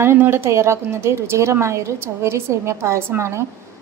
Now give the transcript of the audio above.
ഞാനിന്നിവിടെ തയ്യാറാക്കുന്നത് രുചികരമായൊരു ചവ്വരി സേമിയ പായസമാണ്.